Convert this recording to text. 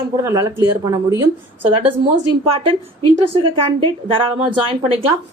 கூட நம்மளால கிளியர் பண்ண முடியும். So that is most important. Interest இருக்க கேண்டிடேட் தாராளமாக ஜாயின் பண்ணிக்கலாம்.